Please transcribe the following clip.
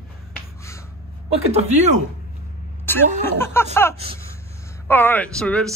Look at the view. Wow. All right, so we made it.